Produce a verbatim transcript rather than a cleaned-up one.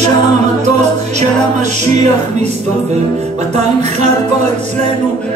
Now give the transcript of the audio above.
שהמטוס של המשיח מסתובב, מתי ינחת כבר אצלנו?